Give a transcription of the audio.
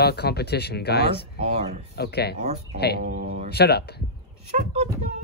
Competition, guys. Arf, arf. Okay. Arf, Hey, arf. Shut up. Shut up.